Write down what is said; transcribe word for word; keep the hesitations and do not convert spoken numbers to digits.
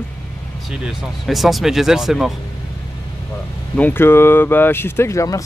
Si, les essences. Essence, mais diesel, c'est mort. Voilà. Donc, euh, bah, Shiftech, je les remercie.